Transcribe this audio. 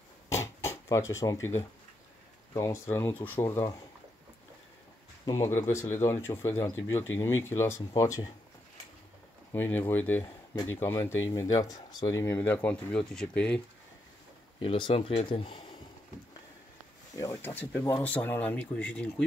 Face așa un pic de ca un strănut ușor, dar nu mă grăbesc să le dau niciun fel de antibiotic, nimic, îi las în pace. Nu e nevoie de medicamente imediat, sărim imediat cu antibiotice pe ei. Îi lăsăm, prieteni. Ia uitați pe barosanul ăla mic, ieșit din cuib.